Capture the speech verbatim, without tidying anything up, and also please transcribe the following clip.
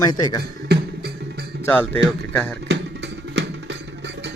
माहिती आहे का? चालतंय, ओके, काय हरकत.